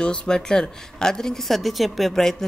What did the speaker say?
Jos Buttler అతనికి సర్ది చెప్పే ప్రయత్నం.